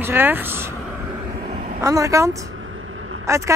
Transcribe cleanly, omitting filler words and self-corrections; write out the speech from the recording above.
Rechts. Andere kant. Uitkijken.